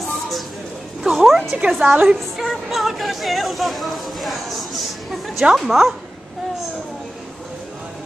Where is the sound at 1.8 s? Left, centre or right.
Right.